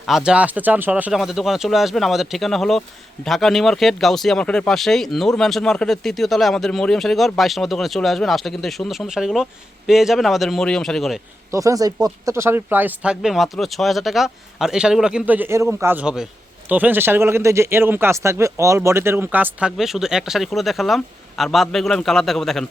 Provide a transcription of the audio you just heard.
আর যারা আসতে চান সরাসরি আমাদের দোকানে চলে আসবেন। আমাদের ঠিকানা হলো ঢাকা নিউ মার্কেট, গাউসিয়া মার্কেটের পাশেই নূর ম্যানশন মার্কেটের তৃতীয় তলায় আমাদের মরিয়ম শাড়িঘর, 22 নম্বর দোকানে চলে আসবেন। আসলে কিন্তু এই সুন্দর সুন্দর শাড়িগুলো পেয়ে যাবেন আমাদের মরিয়ম শাড়িঘরে। তো ফ্রেন্ডস, এই প্রত্যেকটা শাড়ির প্রাইস থাকবে মাত্র 6000 টাকা। আর এই শাড়িগুলো কিন্তু এই যে এরকম কাজ হবে। তো ফ্রেন্ডস, এই শাড়িগুলো কিন্তু এই যে এরকম কাজ থাকবে, অল বডিতে এরকম কাজ থাকবে। শুধু একটা শাড়ি খুলে দেখালাম, আর বাদ বাকিগুলো আমি কালার দেখাবো। দেখেন।